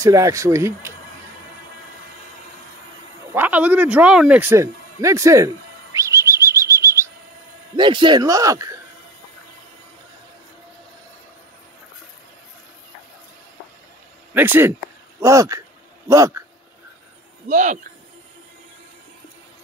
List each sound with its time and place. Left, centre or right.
0.0 s speech: centre
3.3 s speech: centre
5.9 s bird flight: centre
7.7 s speech: right
14.3 s speech: centre
17.5 s speech: right